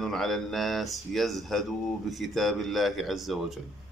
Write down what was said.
على الناس يزهدوا بكتاب الله عز وجل.